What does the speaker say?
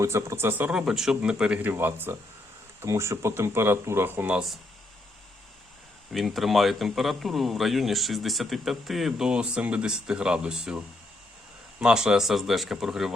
Це процесор робить, щоб не перегріватися. Тому що по температурах у нас він тримає температуру в районі 65 до 70 градусів. Наша SSD-шка прогріває.